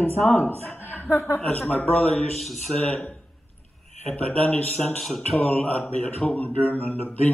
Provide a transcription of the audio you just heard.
Songs. As my brother used to say, if I'd any sense at all, I'd be at home doing the.